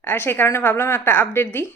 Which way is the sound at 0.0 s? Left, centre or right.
Left.